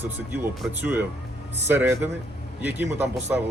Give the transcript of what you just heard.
Це все діло працює зсередини, які ми там поставили.